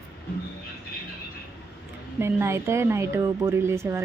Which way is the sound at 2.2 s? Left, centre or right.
Centre.